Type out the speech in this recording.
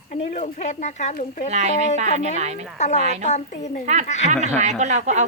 อันนี้ลุงเพชรนะคะ ลุงเพชร ลายไหมป้า เคยคอมเมน เนี่ยลายไหม ต์ตลอด ลายเนอะ ตอนตี 1 ถ้ามันหลายก็เราก็เอา